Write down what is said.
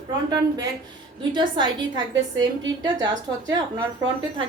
Front and back দুইটা সাইডই থাকবে same প্রিন্টটা, জাস্ট হচ্ছে আপনার ফ্রন্টে থাকবে।